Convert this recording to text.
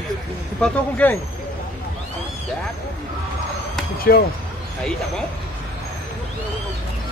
Empatou com quem? O Tião. Aí, tá bom?